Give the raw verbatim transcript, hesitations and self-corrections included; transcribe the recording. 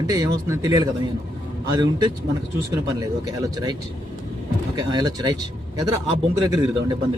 అంటే ఏమొస్తుందని తెలియాలి కదా నేను. అది ఉంటే మనకు చూసుకునే పని లేదు. ఓకే, వెళ్ళొచ్చు రైట్. ఓకే, వెళ్ళొచ్చు రైట్. ఎదర ఆ బొంకు దగ్గర తిరుగుదాం, ఇబ్బంది.